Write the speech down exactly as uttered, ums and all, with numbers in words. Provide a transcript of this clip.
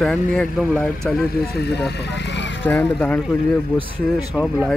Stand নিয়ে একদম live চালিয়ে দিয়েছে। যে দেখো, স্ট্যান্ড দাঁড় করিয়ে বসিয়ে সব লাইভ।